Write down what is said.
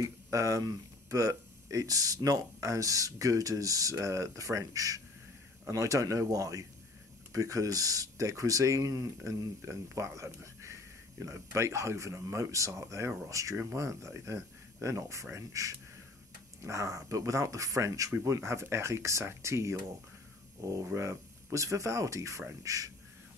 But it's not as good as the French, and I don't know why, because their cuisine and well, you know, Beethoven and Mozart, they were Austrian, weren't they? They're not French. But without the French, we wouldn't have Erik Satie or was Vivaldi French?